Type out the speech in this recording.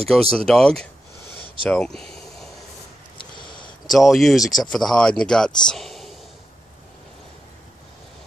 It goes to the dog. So it's all used except for the hide and the guts.